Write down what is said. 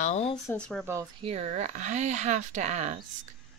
Well, since we're both here, I have to ask.